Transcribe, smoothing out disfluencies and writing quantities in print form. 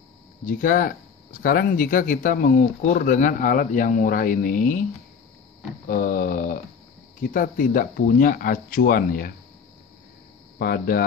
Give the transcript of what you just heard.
Jika kita mengukur dengan alat yang murah ini, kita tidak punya acuan ya pada